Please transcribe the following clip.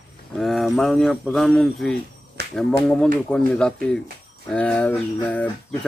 মাননীয় প্রধানমন্ত্রী বঙ্গবন্ধুর কন্যা জাতির পিতা।